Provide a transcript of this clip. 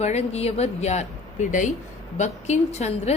வழங்கியவர் யார்? விடை பங்கிம் சந்திர.